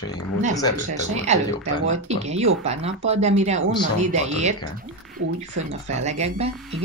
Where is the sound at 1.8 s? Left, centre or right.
Centre.